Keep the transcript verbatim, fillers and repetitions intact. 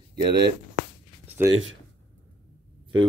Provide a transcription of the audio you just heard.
Get it? Steve?